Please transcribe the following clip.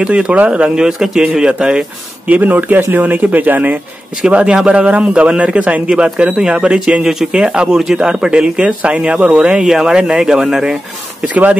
तो ये थोड़ा रंग जो है इसका चेंज हो जाता है। ये भी नोट के असली होने की पहचान है। इसके बाद यहाँ पर अगर हम गवर्नर के साइन की बात करें तो यहाँ पर ये चेंज हो चुके हैं। अब उर्जित आर पटेल के साइन यहाँ पर हो रहे हैं, ये हमारे नए गवर्नर हैं। इसके बाद।